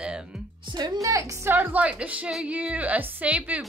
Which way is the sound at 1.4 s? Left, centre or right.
Right.